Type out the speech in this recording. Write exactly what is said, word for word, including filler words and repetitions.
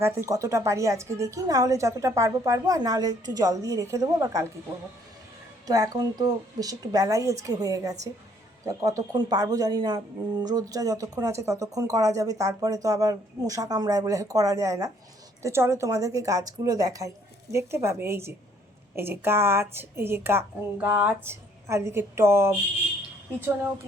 লাগাতে কতটা পারি আজকে দেখি, না হলে যতটা পারবো পারবো, আর না হলে একটু জল দিয়ে রেখে দেবো, আবার কালকে করবো। তো এখন তো বেশি একটু বেলাই আজকে হয়ে গেছে, তো কতক্ষণ পারবো জানি না। রোদটা যতক্ষণ আছে ততক্ষণ করা যাবে, তারপরে তো আবার মশা কামড়ায় বলে করা যায় না। তো চলো তোমাদেরকে গাছগুলো দেখাই, দেখতে পাবে এই যে এই যে গাছ, এই যে গাছ, আর এদিকে টব, পিছনেও।